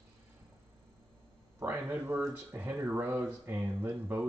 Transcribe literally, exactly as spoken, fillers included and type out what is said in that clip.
Bryan Edwards, Henry Ruggs, and Lynn Bowden.